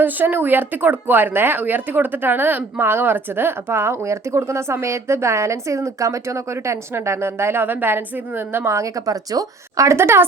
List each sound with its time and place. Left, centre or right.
0.0 s a woman's voice: right
8.7 s speech: right
9.9 s a woman's voice: right